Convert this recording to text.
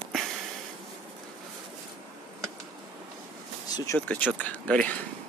Все четко, четко. Говори.